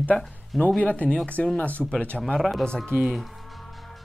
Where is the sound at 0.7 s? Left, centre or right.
Left.